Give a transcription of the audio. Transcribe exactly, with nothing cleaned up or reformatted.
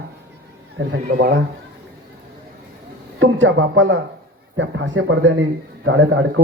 त्यांनी सांगितलं, बाळा, तुमच्या बापाला त्या फासे पडद्याने जाळ्यात अडकवलं.